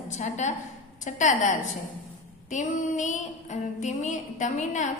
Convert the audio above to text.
છટાદાર છે. તમીના.